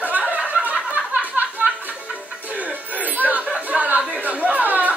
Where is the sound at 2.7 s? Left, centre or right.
Right.